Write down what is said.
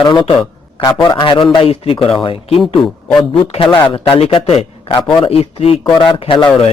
সাধারণত কাপড় আয়রন বা ইস্ত্রি করা হয়, কিন্তু অদ্ভুত খেলার তালিকাতে কাপড় ইস্ত্রি করার খেলাও রয়েছে।